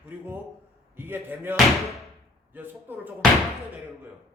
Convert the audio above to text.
그리고 이게 되면 이제 속도를 조금 빠르게 내리는 거예요.